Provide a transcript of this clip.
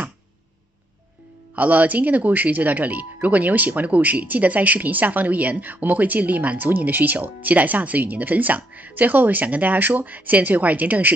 好了，今天的故事就到这里。如果您有喜欢的故事，记得在视频下方留言，我们会尽力满足您的需求。期待下次与您的分享。最后想跟大家说，现在翠花已经正式。